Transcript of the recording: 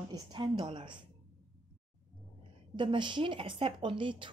Is $10. The machine accepts only